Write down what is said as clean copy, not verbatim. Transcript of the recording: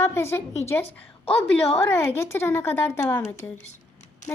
Pes etmeyeceğiz. O bloğu oraya getirene kadar devam ediyoruz.